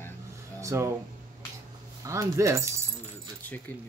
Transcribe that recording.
So on this, The chicken.